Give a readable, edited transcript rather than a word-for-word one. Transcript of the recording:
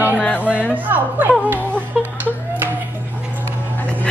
On that list. Oh, wait.